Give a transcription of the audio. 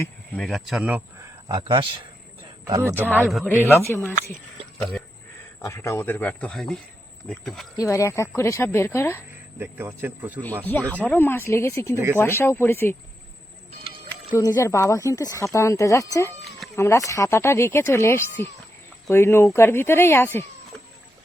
মেঘাচ্ছন্ন আকাশ, তার মধ্যে পুরো জাল মাছ ধরতে এলাম। ভরে গেছে মাছে। তবে আশাটা আমাদের ব্যর্থ হয়নি। দেখতে এবার এক এক করে সব বের করা। দেখতে পাচ্ছেন প্রচুর মাছ পড়েছে। আবারও মাছ লেগেছে, কিন্তু লেগেছে না? বর্ষাও পড়েছে। তনুজার বাবা কিন্তু ছাতা আনতে যাচ্ছে, আমরা ছাতাটা রেখে চলে এসেছি, ওই নৌকার ভিতরেই আছে।